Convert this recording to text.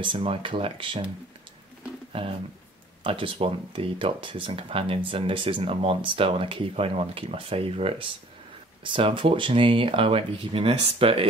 This in my collection. I just want the Doctors and Companions, and this isn't a monster I want to keep. I only want to keep my favourites. So unfortunately I won't be keeping this, but